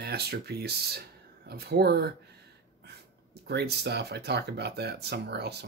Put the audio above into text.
Masterpiece of horror. Great stuff. I talk about that somewhere else.